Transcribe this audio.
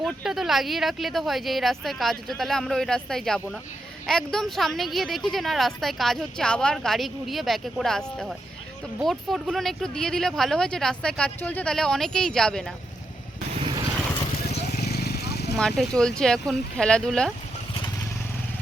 বোর্ডটা তো লাগিয়ে রাখলে তো হয় যে এই রাস্তায় কাজ হচ্ছে, তাহলে আমরা ওই রাস্তায় যাব না। একদম সামনে গিয়ে দেখি যে না, রাস্তায় কাজ হচ্ছে, আবার গাড়ি ঘুরিয়ে ব্যাকে করে আসতে হয়। তো বোর্ড ফোর্ডগুলো না একটু দিয়ে দিলে ভালো হয় যে রাস্তায় কাজ চলছে, তাহলে অনেকেই যাবে না। মাঠে চলছে এখন খেলাধুলা।